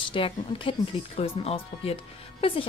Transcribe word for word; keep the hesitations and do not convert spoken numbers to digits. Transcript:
Stärken und Kettengliedgrößen ausprobiert, bis ich